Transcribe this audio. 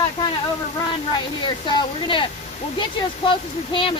Got kind of overrun right here, so we'll get you as close as we can.